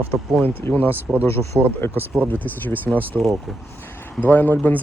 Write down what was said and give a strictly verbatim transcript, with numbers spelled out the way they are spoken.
Автопоінт, і у нас в продажу Ford EcoSport дві тисячі вісімнадцятого року. два нуль бензин.